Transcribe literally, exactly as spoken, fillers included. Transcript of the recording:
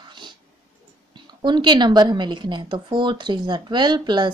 उनके नंबर हमें लिखने हैं। तो फोर थ्री ज़ा ट्वेल्व प्लस।